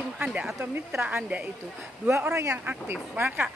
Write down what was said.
Anda atau mitra Anda itu dua orang yang aktif, maka